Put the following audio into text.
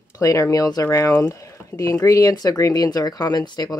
Plan our meals around the ingredients. So green beans are a common staple.